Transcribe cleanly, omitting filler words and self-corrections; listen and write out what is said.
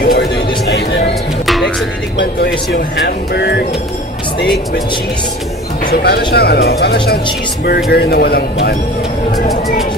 You order this item. Next na titikman ko is yung hamburg steak with cheese. So para siyang cheeseburger na walang bun.